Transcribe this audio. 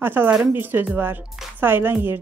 Ataların bir sözü var. Sayılan yerdə.